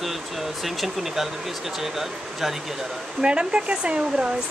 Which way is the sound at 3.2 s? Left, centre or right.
Right.